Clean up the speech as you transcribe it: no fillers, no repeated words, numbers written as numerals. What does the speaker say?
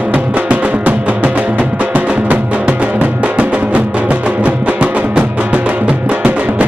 (no speech)